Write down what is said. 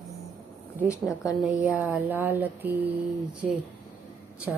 કૃષ્ણ કનૈયા લાલ કી જય.